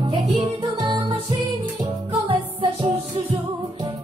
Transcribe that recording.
Я їду на машині, колеса жу-жу-жу.